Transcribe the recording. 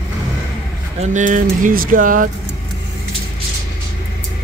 And then he's got